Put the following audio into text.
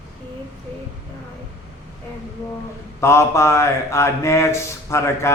Keep feet dry and warm. ต่อไป next paragraph.